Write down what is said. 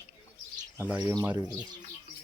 అలాగే మరి.